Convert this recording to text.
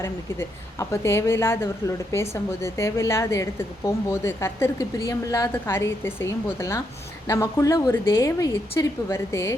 ஆரம்பிக்குது. அப்போ தேவையில்லாதவர்களோடு பேசும்போது, தேவையில்லாத இடத்துக்கு போகும்போது, கர்த்தருக்கு பிரியமில்லாத காரியத்தை செய்யும் போதெல்லாம் நமக்குள்ள ஒரு தேவ எச்சரிப்பு வருதே.